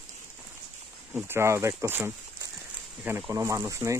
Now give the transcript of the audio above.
যা দেখতেছেন এখানে কোনো মানুষ নেই।